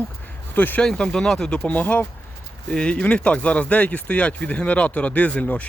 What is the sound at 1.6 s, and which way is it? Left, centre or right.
Speech, left.